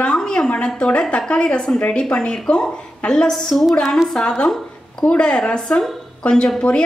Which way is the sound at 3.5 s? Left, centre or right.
Centre.